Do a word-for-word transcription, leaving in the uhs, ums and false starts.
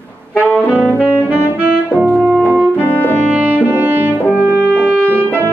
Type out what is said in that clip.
(no speech)